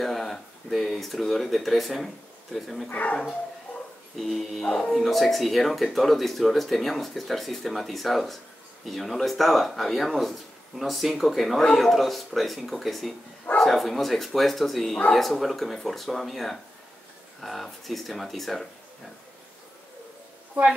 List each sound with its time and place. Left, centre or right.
0.0 s speech: centre
2.9 s speech: left
4.2 s speech: centre